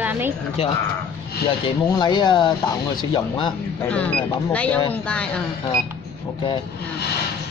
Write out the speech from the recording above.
Làm đi. Được chưa? Giờ chị muốn lấy tạo người sử dụng á, đầu tiên là bấm ok. Lấy dấu vân tay. À, ok.